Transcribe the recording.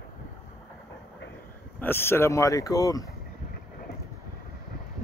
السلام عليكم.